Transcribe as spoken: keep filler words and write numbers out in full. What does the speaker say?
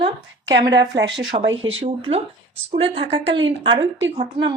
Camera ফ্ল্যাশে সবাই হেসে উঠল। স্কুলে থাকাকালীন আরও একটি ঘটনা।